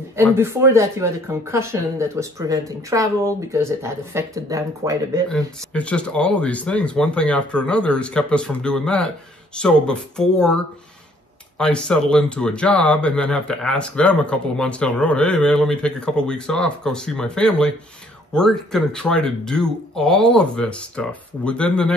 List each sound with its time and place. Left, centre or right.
0.4 s speech: centre
5.3 s speech: centre